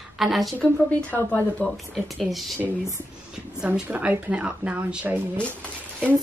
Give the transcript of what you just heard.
And as you can probably tell by the box, it is shoes. So I'm just going to open it up now and show you.